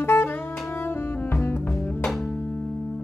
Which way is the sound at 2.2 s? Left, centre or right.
Left.